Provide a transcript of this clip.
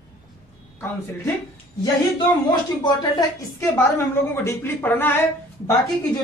Council, ठीक। यही दो मोस्ट इंपॉर्टेंट है, इसके बारे में हम लोगों को डीपली पढ़ना है। बाकी की जो